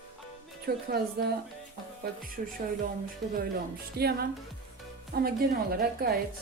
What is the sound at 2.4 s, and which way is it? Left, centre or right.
Speech, centre.